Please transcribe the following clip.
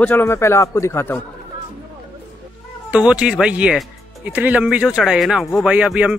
वो चलो मैं पहले आपको दिखाता हूँ। तो वो चीज़ भाई ये है, इतनी लंबी जो चढ़ाई है ना वो भाई अभी हम।